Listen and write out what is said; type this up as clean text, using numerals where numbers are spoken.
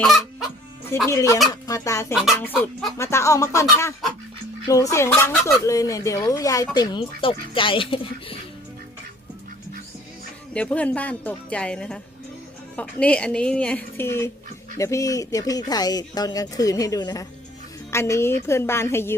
ที่พี่เลี้ยงอะมาตาเสียงดังสุด มาตาออกมาก่อนค่ะ หนูเสียงดังสุดเลยเนี่ย เดี๋ยวยายติ๋มตกใจ เดี๋ยวเพื่อนบ้านตกใจนะคะ เพราะนี่อันนี้ไงที่เดี๋ยวพี่ถ่ายตอนกลางคืนให้ดูนะคะ อันนี้เพื่อนบ้านให้ยืม